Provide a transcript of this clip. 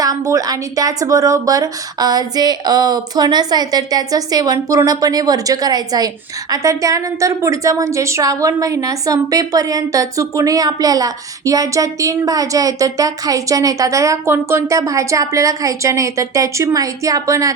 तांबूळ आणि त्याचबरोबर जे फणस आहे तर त्याचं सेवन पूर्णपणे वर्ज्य करायचं आहे. आता त्यानंतर पुढचं म्हणजे श्रावण महिना संपेपर्यंत चुकूनही आपल्याला या ज्या 3 भाज्या आहेत तर त्या खायच्या नाहीत. आता या कोणकोणत्या भाज्या आपल्याला खायच्या नाहीत तर त्याची माहिती आपण.